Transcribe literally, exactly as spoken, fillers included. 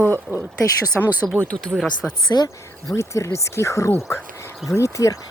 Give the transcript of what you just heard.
Те, що само собою тут виросло, це витвір людських рук, витвір.